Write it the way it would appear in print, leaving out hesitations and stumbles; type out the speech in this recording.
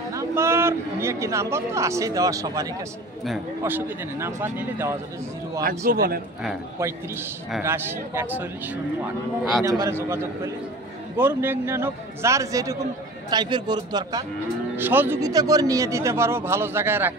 Number নিয়ে কি, number তো আছেই দেওয়া সবারই কাছে, অসুবিধা নেই, নাম্বার নিলে দেওয়া যাবে। 017 বলেন। 35 82 41 08, এই নাম্বারে যোগাযোগ করলে গরু নেক নেনক, যার যেরকম টাইপের গরুর দরকার সহযোগিতা করে নিয়ে দিতে পারবো, ভালো জায়গায় রাখতে।